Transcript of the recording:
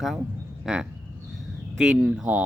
เขา กลิ่นหอ